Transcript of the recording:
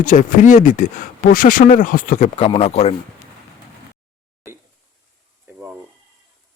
ফিরিয়ে দিতে প্রশাসনের হস্তক্ষেপ কামনা করেন। এবং।